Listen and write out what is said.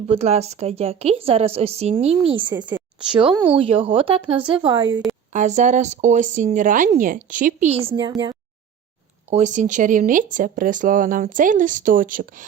Будь ласка, який зараз осінній місяць? Чому його так називають? А зараз осінь рання чи пізня? Осінь чарівниця прислала нам цей листочок.